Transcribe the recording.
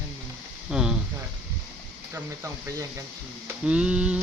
ก็ไม่ต้องไปแย่งกันขี่นะ อืม